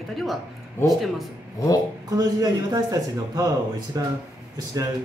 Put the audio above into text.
たりはしてます。この時代に私たちのパワーを一番失う。